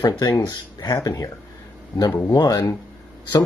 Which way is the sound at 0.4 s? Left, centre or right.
Left.